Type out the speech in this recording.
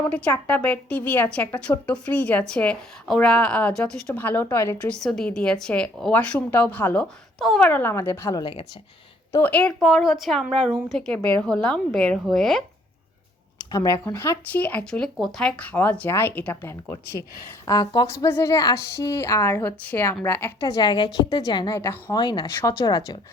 মোটামুটি 4টা bed, TV আছে, একটা ছোট্ট ফ্রিজ আছে। ওরা যথেষ্ট ভালো টয়লেট্রিসও দিয়ে দিয়েছে, ওয়াশরুমটাও ভালো। তো ওভারঅল আমাদের ভালো লেগেছে। তো এরপর হচ্ছে আমরা রুম থেকে বের হলাম। বের হয়ে আমরা এখন হাঁটছি, অ্যাকচুয়ালি কোথায় খাওয়া যায় এটা প্ল্যান করছি। কক্সবাজারে আসি আর হচ্ছে আমরা একটা জায়গায় খেতে যাই না, এটা হয় না সচরাচর।